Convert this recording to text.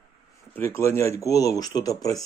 Преклонять голову, что-то просить.